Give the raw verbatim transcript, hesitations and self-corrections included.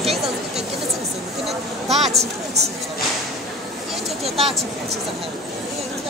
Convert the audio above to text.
该是个跟那正手，跟那大气空气，晓得吧？一叫叫大气空气上还，哎呀，